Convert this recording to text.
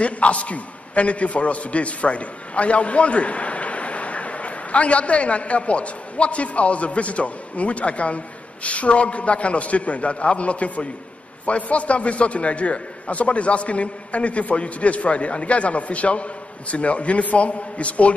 They ask you anything for us, today is Friday. And you're wondering, and you're there in an airport, what if I was a visitor in which I can shrug that kind of statement that I have nothing for you? For a first-time visitor to Nigeria, and somebody is asking him anything for you, today is Friday, and the guy is an official, it's in a uniform, he's holding